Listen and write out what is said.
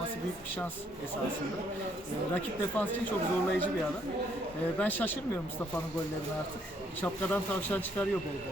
Büyük bir şans esasında. Rakip defans için çok zorlayıcı bir adam. Ben şaşırmıyorum Mustafa'nın gollerine artık. Şapkadan tavşan çıkarıyor bol bol.